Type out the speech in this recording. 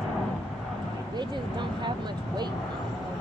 They just don't have much weight.